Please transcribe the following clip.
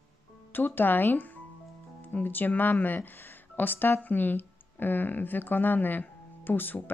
Tutaj, gdzie mamy ostatni wykonany półsłupek,